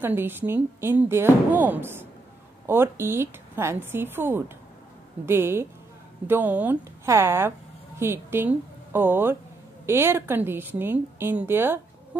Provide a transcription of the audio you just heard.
Conditioning in their homes or eat fancy food. They don't have heating or air conditioning in their